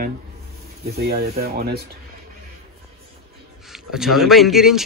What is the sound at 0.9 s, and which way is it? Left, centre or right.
Speech, right.